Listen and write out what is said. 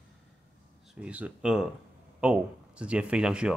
所以是2哦，直接飞上去哦。